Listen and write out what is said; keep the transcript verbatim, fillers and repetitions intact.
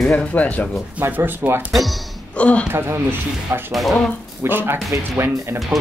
You have a flash, Uncle. My burst will activate. Katanamushi Archlight, which activates when an opposing